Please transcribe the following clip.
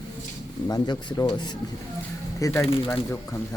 만족스러웠습니다. 대단히 만족 감사.